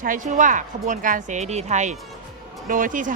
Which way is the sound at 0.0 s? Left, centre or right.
Right.